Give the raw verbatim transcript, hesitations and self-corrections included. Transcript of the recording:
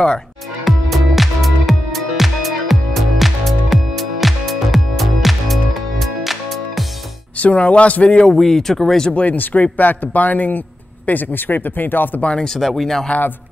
car. So in our last video, we took a razor blade and scraped back the binding, basically scraped the paint off the binding so that we now have